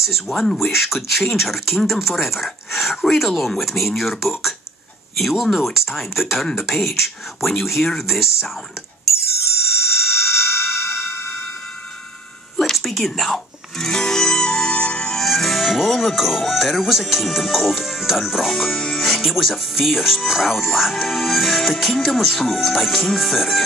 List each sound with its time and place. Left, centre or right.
0.3 s speech: centre
0.6 s speech: centre
5.4 s speech: centre
10.0 s a sound: centre
12.5 s a sound: centre
13.7 s music: centre
15.1 s speech: centre